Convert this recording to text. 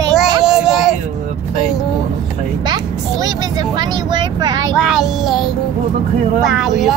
Back sleep is a funny word for I. ពួកនឹងឃើញរំព្រៀប។